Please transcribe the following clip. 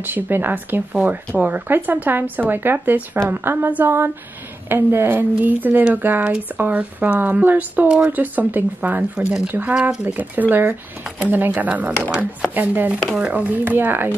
She's been asking for quite some time, so I grabbed this from Amazon. And then these little guys are from Dollar Store, just something fun for them to have, like a filler. And then I got another one. And then for Olivia, I